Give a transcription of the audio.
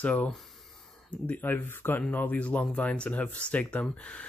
So I've gotten all these long vines and have staked them.